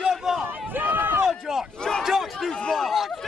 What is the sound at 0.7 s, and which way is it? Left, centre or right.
Run, right.